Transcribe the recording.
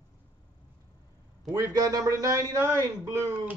We've got number 99, blue.